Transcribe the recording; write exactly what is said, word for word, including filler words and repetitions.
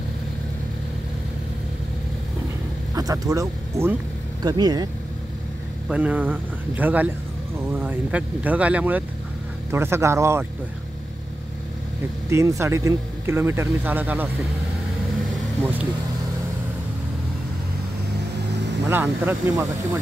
आता थोडं ऊन कमी आहे, पण ढग आल्या, इनफॅक्ट ढग आल्यामुळे थोडासा गारवा वाटतो आहे. एक तीन साडेतीन किलोमीटर मी चालत आलो असेल मोस्टली. मला अंतरात मी मगाशी म्हटलं.